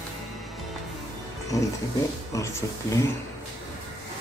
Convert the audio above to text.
এখান থেকে পারফেক্টলি।